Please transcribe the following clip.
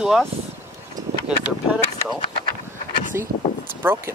To us, because their pedestal, see, it's broken.